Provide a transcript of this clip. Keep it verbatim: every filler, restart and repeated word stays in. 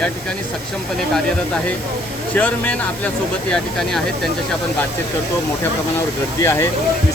या ठिकाणी सक्षमपणे कार्यरत आहे. चेअरमॅन आपल्यासोबत या ठिकाणी आहेत, त्यांच्याशी आपण बातचीत करतो. मोठ्या प्रमाणावर गर्दी आहे.